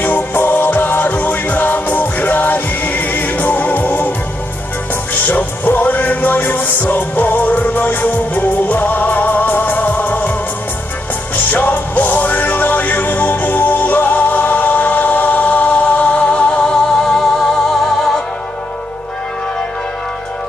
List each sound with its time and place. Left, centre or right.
0.0 s music: left
5.1 s music: left
11.5 s music: left
16.6 s music: centre